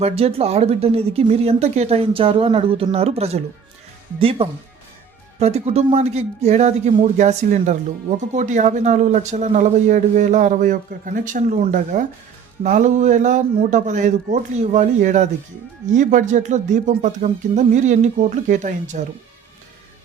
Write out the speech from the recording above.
బడ్జెట్లో ఆడబిడ్డ నిధికి మీరు ఎంత కేటాయించారు అని అడుగుతున్నారు ప్రజలు. దీపం ప్రతి కుటుంబానికి ఏడాదికి 3 గ్యాస్ సిలిండర్లు, 1,54,47,061 కనెక్షన్లు ఉండగా 4,115 కోట్లు ఇవ్వాలి ఏడాదికి. ఈ బడ్జెట్లో దీపం పథకం కింద మీరు ఎన్ని కోట్లు కేటాయించారు?